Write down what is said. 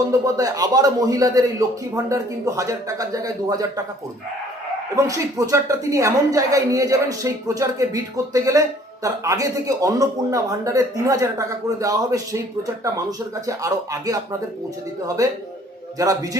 বন্দ্যোপাধ্যায় আবার মহিলাদের এই লক্ষ্মী ভাণ্ডার কিন্তু 1000 টাকার জায়গায় 2000 টাকা করবে এবং সেই প্রচারটা তিনি এমন জায়গায় নিয়ে যাবেন, সেই প্রচারকে বিট করতে গেলে তার আগে থেকে অন্নপূর্ণা ভাণ্ডারে 3000 টাকা করে দেওয়া হবে। সেই প্রচারটা মানুষের কাছে আরো আগে আপনাদের পৌঁছে দিতে হবে। যারা বিজেপি।